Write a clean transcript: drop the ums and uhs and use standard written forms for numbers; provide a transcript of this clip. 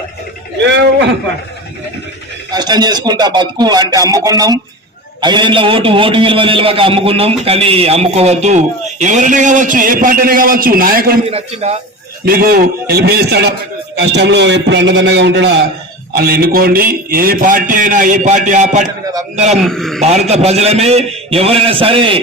కష్టం చేసుకుంటా బతుకు అంటే అమ్ముకున్నాం. 5 ఏళ్ళ ఓటు విలువ నిలవక అమ్ముకున్నాం. కానీ అమ్ముకోవద్దు. ఎవరైనా కావచ్చు, ఏ పార్టీ అయినా కావచ్చు, నాయకుడు మీకు నచ్చిందా, మీకు హెల్ప్ చేస్తాడా, కష్టంలో ఎప్పుడు అండదండగా ఉంటాడా, వాళ్ళు ఎన్నుకోండి. ఏ పార్టీ అయినా, ఏ పార్టీ ఆ పార్టీ కాదు, అందరం భారత ప్రజలమే. ఎవరైనా సరే.